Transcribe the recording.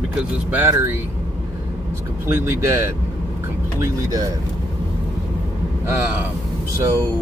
Because this battery is completely dead. Completely dead. So